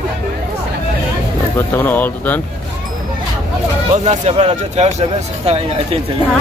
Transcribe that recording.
Albatta buni oldidan.